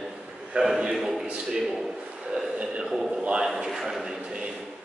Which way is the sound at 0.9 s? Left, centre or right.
Centre.